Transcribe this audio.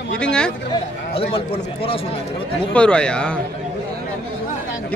இதுங்க? அது பல்பு 30 ரூபா சொன்னாங்க. 30 ரூபாயா?